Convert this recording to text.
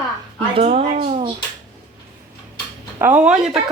Да. А у Ані така.